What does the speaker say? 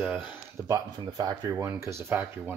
The button from the factory one, because the factory one